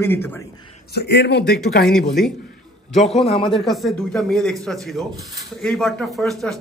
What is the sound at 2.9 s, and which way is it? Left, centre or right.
Speech, centre.